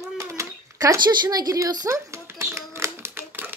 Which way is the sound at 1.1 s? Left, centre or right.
Right.